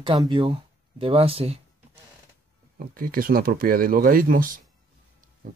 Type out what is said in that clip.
Cambio de base, ¿okay? Que es una propiedad de logaritmos.